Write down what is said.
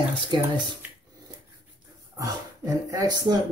Yes, guys. Oh, an excellent